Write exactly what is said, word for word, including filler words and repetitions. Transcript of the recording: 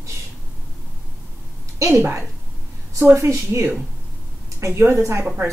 Anybody. So if it's you and you're the type of person